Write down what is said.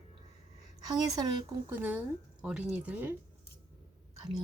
항해사를 꿈꾸는 어린이들 가면.